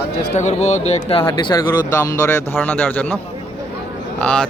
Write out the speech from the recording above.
চেষ্টা করব দু একটা হাড্ডিসার গরুর দাম দরে ধারণা দেওয়ার জন্য। আর